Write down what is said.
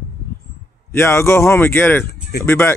Yeah, I'll go home and get it. I'll be back.